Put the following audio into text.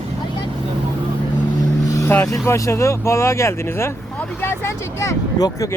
Tatil başladı. Balığa geldiniz ha? Abi gel sen çek gel. Yok yok.